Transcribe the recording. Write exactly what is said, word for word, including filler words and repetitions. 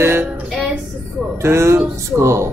At school. To school.